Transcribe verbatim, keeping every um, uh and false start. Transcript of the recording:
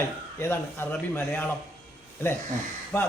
ഏതാണ്? അറബി മലയാളം അല്ലേ? അപ്പൊ.